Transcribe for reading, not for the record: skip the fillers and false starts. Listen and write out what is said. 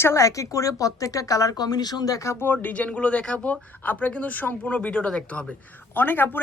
ইনশাআল্লাহ এক এক করে প্রত্যেকটা কালার কম্বিনেশন দেখাবো, ডিজাইনগুলো দেখাবো, আপনারা কিন্তু সম্পূর্ণ ভিডিওটা দেখতে হবে। অনেক আপুর।